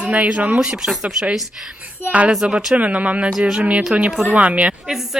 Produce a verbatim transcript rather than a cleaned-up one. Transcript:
i że on musi przez to przejść, ale zobaczymy, no mam nadzieję, że mnie to nie podłamie. Wiecie co,